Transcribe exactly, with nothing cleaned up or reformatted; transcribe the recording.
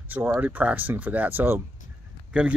So we're already practicing for that. So gonna